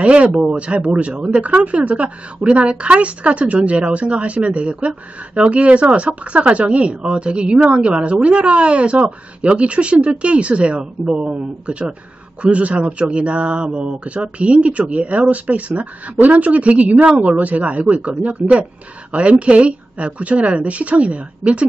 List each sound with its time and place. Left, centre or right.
0.0 s a woman's voice: right